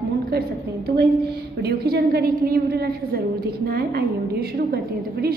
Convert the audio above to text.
कर सकते हैं। तो गाइस, वीडियो की जानकारी के लिए वीडियो लास्ट ज़रूर देखना है। आइए वीडियो शुरू करते हैं। तो वीडियो।